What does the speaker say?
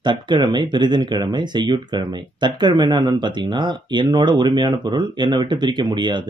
தற்கிழமை, பெரிதின் கிழமை, செய்யுட்கிழமை. தற்கிழமைன்னா என்னன்னு பார்த்தீங்கன்னா, என்னோட உரிமையான பொருள், என்னை விட்டு பிரிக்க முடியாது.